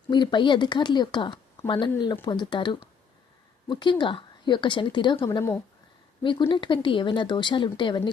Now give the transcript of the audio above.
మీరు పై అధికారుల యొక్క మన్ననలను పొందుతారు. ముఖ్యంగా ఈ యొక్క శని తిరోగమనము మీకున్నటువంటి ఏవైనా దోషాలుంటే అవన్నీ